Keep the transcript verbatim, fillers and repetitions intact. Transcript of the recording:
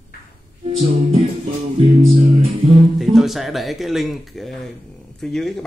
Thì tôi sẽ để cái link phía dưới các.